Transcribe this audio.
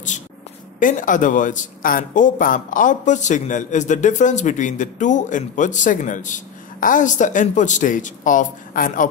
In other words, an op-amp output signal is the difference between the two input signals. As the input stage of an